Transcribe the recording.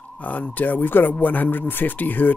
And we've got a 150 Hz